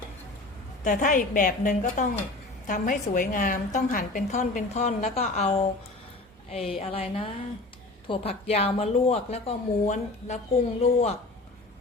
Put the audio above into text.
แต่ถ้าอีกแบบหนึ่งก็ต้องทำให้สวยงามต้องหั่นเป็นท่อนเป็นท่อน แล้วก็เอา ไอ้อะไรนะ ถั่วผักยาวมาลวกแล้วก็ม้วนแล้วกุ้งลวก